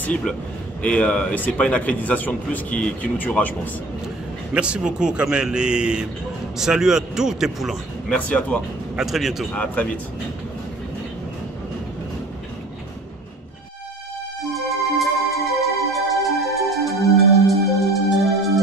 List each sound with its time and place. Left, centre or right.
0.0 s a man's voice: centre
4.6 s a man's voice: centre
8.1 s a man's voice: centre
8.9 s speech: centre
14.5 s music: centre